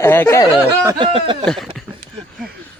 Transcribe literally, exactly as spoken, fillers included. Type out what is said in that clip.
काय?